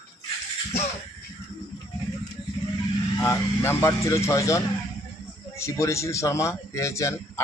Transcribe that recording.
আর member ছিল 6 জন। শিবরিশীল শর্মা পেয়েছেন।